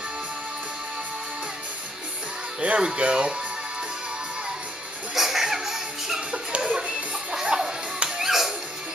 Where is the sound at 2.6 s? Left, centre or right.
Right.